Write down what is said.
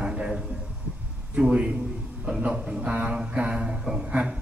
ដែលជួយបណ្ដុះបណ្ដាលការបង្ហាត់។